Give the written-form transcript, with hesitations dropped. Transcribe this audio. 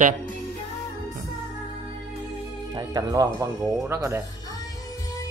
Xem. Đấy, cạnh loa vân gỗ rất là đẹp.